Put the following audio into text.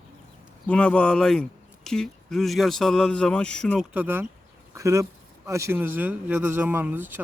Buna bağlayın ki rüzgar salladığı zaman şu noktadan kırıp aşınızı ya da zamanınızı.